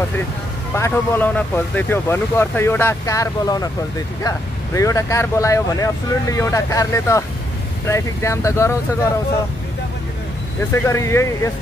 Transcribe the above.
पछि पाठो बोलाउन खोज्दै थियो, भन्नुको अर्थ एउटा कार बोलाउन खोज्दै थियो क्या। र एउटा कार बोलायो भने एब्सोल्युटली एउटा कारले त ट्राफिक जाम त गराउँछ गराउँछ। यसै गरी यही।